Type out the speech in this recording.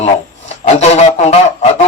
అంతేకాకుండా.